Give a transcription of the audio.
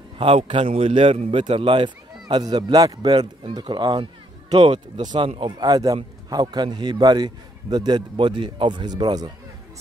How can we learn better life as the blackbird in the Quran taught the son of Adam how can he bury the dead body of his brother?